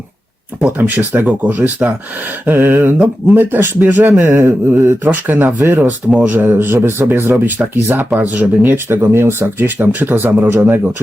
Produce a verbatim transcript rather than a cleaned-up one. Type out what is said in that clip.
Potem się z tego korzysta. No, my też bierzemy troszkę na wyrost może, żeby sobie zrobić taki zapas, żeby mieć tego mięsa gdzieś tam, czy to zamrożonego, czy